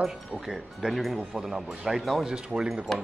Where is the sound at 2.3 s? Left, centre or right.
Centre.